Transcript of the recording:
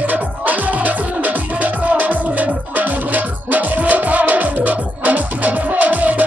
আল্লাহ রাসূল বিরাজ করে।